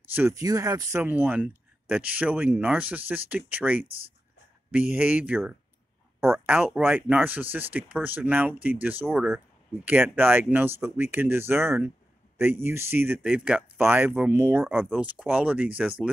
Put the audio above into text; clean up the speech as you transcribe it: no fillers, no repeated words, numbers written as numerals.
So if you have someone that's showing narcissistic traits, behavior, or outright narcissistic personality disorder, we can't diagnose, but we can discern that you see that they've got 5 or more of those qualities as listed.